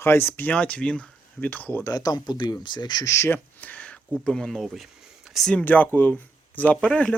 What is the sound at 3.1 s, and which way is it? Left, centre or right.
Speech, left.